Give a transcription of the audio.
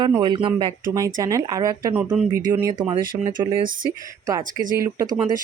Welcome back to my channel. আরও একটা নতুন ভিডিও নিয়ে তোমাদের সামনে চলে এসেছি। তো আজকে যেই লুকটা তোমাদের